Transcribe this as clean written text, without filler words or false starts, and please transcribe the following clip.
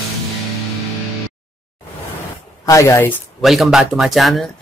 Hi guys, welcome back to my channel.